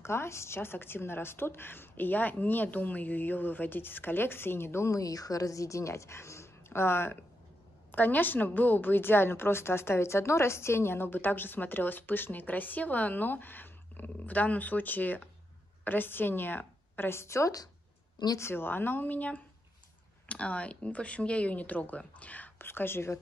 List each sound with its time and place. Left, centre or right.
0.0 s a woman's voice: left
4.9 s a woman's voice: left
22.6 s a woman's voice: left